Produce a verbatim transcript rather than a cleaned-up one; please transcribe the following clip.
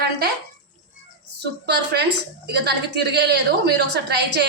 అంటే super friends, ఇక దానికి తిరిగే లేదు. మీరు ఒకసారి ట్రై చేయండి.